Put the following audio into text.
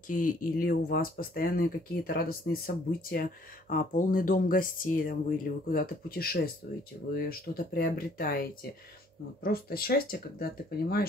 Или у вас постоянные какие-то радостные события, полный дом гостей, там, или вы куда-то путешествуете, вы что-то приобретаете. Вот, просто счастье, когда ты понимаешь,